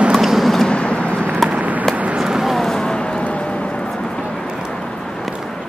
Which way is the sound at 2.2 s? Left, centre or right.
Centre.